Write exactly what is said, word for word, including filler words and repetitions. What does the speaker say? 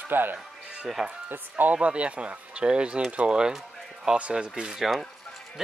Better. Yeah. It's all about the F M F. Jared's new toy also is a piece of junk.